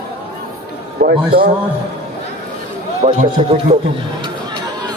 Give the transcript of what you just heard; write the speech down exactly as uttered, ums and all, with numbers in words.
মহেশ্বর, মহেশ্বর থেকে উত্তম।